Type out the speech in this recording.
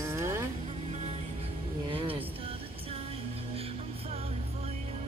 Yan.